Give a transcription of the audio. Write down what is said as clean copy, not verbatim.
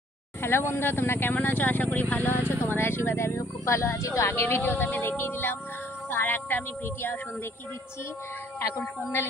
Hello বন্ধুরা, তোমরা কেমন আছো? আশা করি ভালো আছো। তোমাদের আশীর্বাদে আমিও খুব ভালো আছি। তো আগের ভিডিওতে আমি দেখিয়ে দিলাম, তো আর একটা আমি প্রিটি আসন দেখিয়ে দিচ্ছি। এখন সন্ধ্যা।